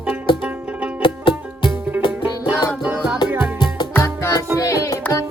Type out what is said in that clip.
লগন আকাশে।